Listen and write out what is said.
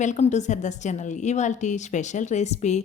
Welcome to Saradha's channel. ఇవాల్టి special recipe.